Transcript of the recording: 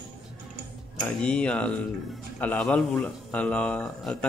Allí a la válvula, al tanque.